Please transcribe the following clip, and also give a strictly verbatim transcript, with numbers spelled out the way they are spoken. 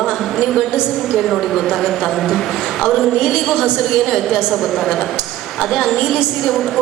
ನೀವು ಗಂಡಸರನ್ನ ಕೇಳಿ ನೋಡಿ ಗೊತ್ತಾಗತ್ತಾ ಅಂತ. ಅವ್ರಿಗೆ ನೀಲಿಗೂ ಹಸಿರಿಗೇನೋ ವ್ಯತ್ಯಾಸ ಗೊತ್ತಾಗಲ್ಲ. ಅದೇ ಆ ನೀಲಿ ಸೀರೆ ಉಟ್ಕೊಂಡು.